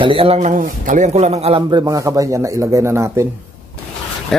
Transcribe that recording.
Talian ko lang ng alambre mga kabayan na ilagay na natin.